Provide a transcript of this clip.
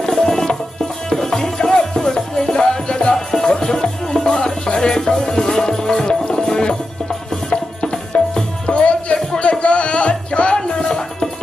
रोज कुड़गा Chanana.